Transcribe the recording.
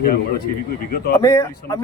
ક્યાં મળે છે એવી કોઈ વિગતો અમે.